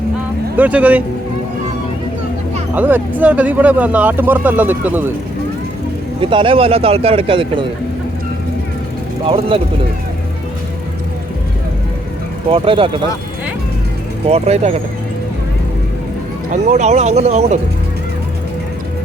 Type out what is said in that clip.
ഇത് വെച്ചോ നീ. അത് വെച്ച് നടക്കുന്നത്. ഇവിടെ നാട്ടുമ്പുറത്തല്ല നിൽക്കുന്നത്. ഈ തലേ വല്ലാത്ത ആൾക്കാരെടുക്കാൻ നിൽക്കുന്നത്. അവിടെ നിന്നാ കിട്ടൂല. Portrait ആക്കട്ടെ, portrait ആക്കട്ടെ. അങ്ങോട്ട്, അവിടെ, അങ്ങോട്ട്, അങ്ങോട്ടൊക്കെ.